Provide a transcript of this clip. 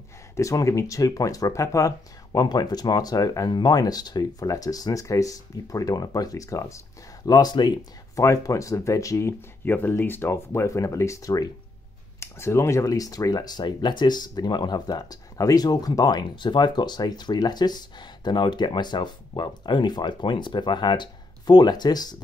This one will give me 2 points for a pepper, 1 point for tomato, and -2 for lettuce. In this case, you probably don't want to have both of these cards. Lastly, 5 points for the veggie you have the least of. Well, if we have at least 3. So as long as you have at least 3, let's say, lettuce, then you might want to have that. Now these are all combined. So if I've got, say, 3 lettuce, then I would get myself, well, only 5 points. But if I had 4 lettuce,